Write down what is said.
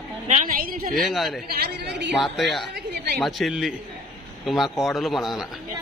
ఏం కాదులే, మా అత్తయ్య, మా చెల్లి, మా కోడలు, మా నాన్న.